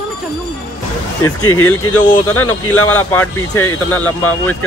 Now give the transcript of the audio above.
इसकी हील की जो वो होता है ना नुकीला वाला पार्ट पीछे इतना लंबा, वो इसके।